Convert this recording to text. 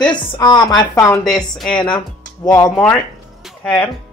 This, I found this in Walmart, okay?